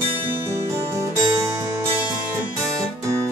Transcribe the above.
(no speech)